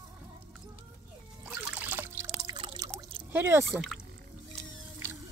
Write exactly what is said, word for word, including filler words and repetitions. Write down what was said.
해리어슨.